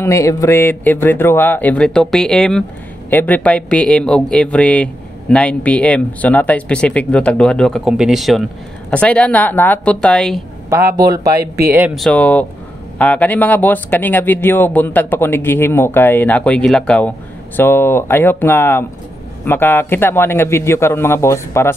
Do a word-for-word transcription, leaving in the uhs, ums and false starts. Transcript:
Ni every every draw ha, every two P M, every five P M ug every nine P M. So natay specific draw, tag duha-duha ka combination. Aside ana, naat po tay pahabol five P M. So uh, kani mga boss, kani nga video buntag pa ko nigihimo kay na ako'y gilakaw. So I hope nga makakita mo ani nga video karon mga boss para.